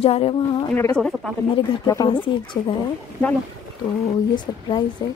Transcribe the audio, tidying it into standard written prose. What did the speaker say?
जा रहे हैं वहाँ, मेरा बेटा सो रहा है, सब काम मेरे घर के पास ही एक जगह है, तो ये सरप्राइज़ है।